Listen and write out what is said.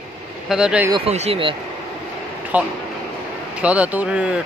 看到这一个缝隙没？调的都是。